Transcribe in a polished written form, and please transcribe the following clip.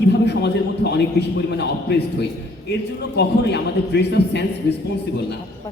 কিভাবে সমাজের মধ্যে অনেক বেশি পরিমাণে অপ্রেসড হই, এর জন্য কখনোই আমাদের dress up sense responsible না।